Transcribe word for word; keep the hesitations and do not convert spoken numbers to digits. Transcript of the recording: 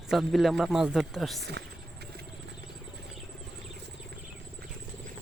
চাঁদবিলে আমরা মাছ ধরতে আসছি।